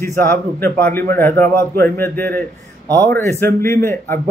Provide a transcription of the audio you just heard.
साहब रुकने पार्लियामेंट हैदराबाद को अहमियत दे रहे और असेंबली में अकबर।